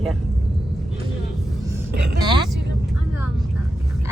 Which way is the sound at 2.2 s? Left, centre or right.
Centre.